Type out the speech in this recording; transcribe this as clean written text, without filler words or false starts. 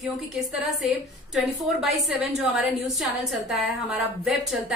हूं कि किस तरह से 24/7 जो हमारा न्यूज चैनल चलता है, हमारा वेब चलता।